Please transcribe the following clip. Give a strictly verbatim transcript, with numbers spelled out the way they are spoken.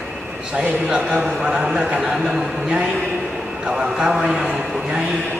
Saya juga kagum pada Anda karena Anda mempunyai kawan-kawan yang mempunyai.